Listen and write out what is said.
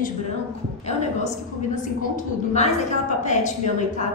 Branco é um negócio que combina assim com tudo. Mas aquela papete que minha mãe tá